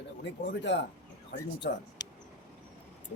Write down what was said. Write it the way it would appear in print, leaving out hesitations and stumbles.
অনেক বড় হবে এটা, হাড়ি মোচা।